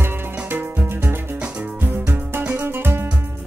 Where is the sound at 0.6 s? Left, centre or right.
Right.